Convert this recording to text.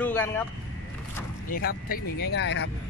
ดูกันครับ นี่ครับเทคนิคง่ายๆครับ